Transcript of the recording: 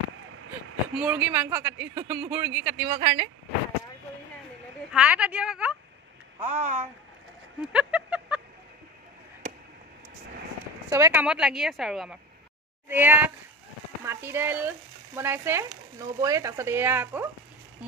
মুৰ্গী মাংস কাটি, মুৰ্গী কাটিবৰ কাৰণে। হাই এটা দিয়ক আকৌ। চবে কামত লাগি আছে আৰু আমাৰ। এয়া মাটি দাইল বনাইছে নবৌয়ে, তাৰপিছত এয়া আকৌ।